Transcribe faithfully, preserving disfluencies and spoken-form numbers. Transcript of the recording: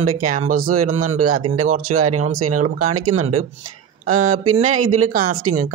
Campus വരുന്നുണ്ട്, അതിന്റെ കുറച്ച് കാര്യങ്ങളും സീനുകളും കാണിക്കുന്നുണ്ട്. പിന്നെ ഇതിൽ കാസ്റ്റിങ്.